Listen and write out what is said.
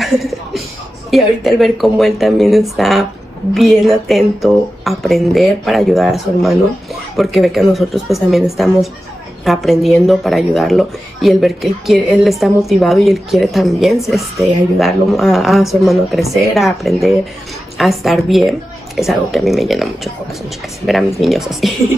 Y ahorita el ver cómo él también está bien atento a aprender para ayudar a su hermano, porque ve que nosotros pues también estamos aprendiendo para ayudarlo, y el ver que él quiere, él está motivado y él quiere también ayudarlo a su hermano a crecer, a aprender, a estar bien, es algo que a mí me llena mucho el corazón, chicas, ver a mis niños así.